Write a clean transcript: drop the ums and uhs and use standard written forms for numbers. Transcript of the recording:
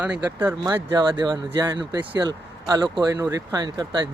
પાણી ગટરમાં જ જવા દેવાનું, જ્યાં એનું સ્પેશિયલ આ લોકો એનું રિફાઇન કરતા.